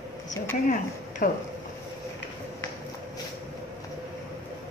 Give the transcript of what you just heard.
Để cho khách hàng thở.